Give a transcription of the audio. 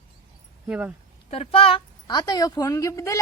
हे बघा. तर पहा, आता ह्यो फोन गिफ्ट दिला.